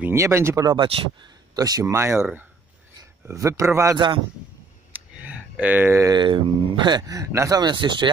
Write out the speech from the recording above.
Nie będzie podobać, to się major wyprowadza. Natomiast jeszcze